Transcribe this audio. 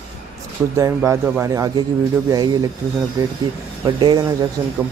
कुछ टाइम बाद हमारे आगे की वीडियो भी आएगी इलेक्ट्रिशियन अपडेट की। But Degana junction.